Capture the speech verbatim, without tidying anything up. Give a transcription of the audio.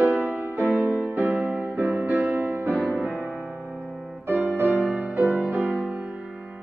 (no speech)